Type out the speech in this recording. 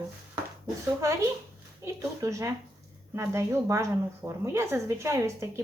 У сухарі і тут уже надаю бажану форму. Я зазвичай ось такі.